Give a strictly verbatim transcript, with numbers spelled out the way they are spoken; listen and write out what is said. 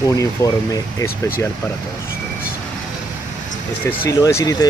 Un informe especial para todos ustedes. Este estilo de Siriteo.